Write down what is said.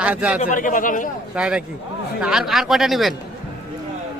আচ্ছা আচ্ছা, তাই নাকি? তা আর কয়টা নেবেন?